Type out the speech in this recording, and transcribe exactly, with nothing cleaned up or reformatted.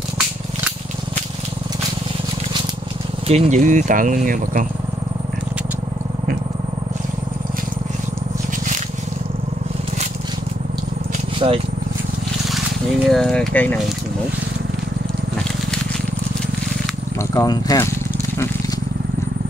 Kiến dữ tợn luôn nha bà con. Đây, như cây này thì mũ nè bà con thấy không?